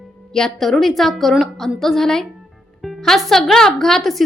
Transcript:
या तरुणीचा करुण अंत झालाय. हा सगळा अपघात.